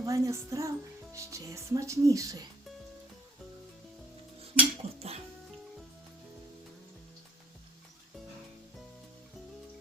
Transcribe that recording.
Страв ще смачніше. Смакота.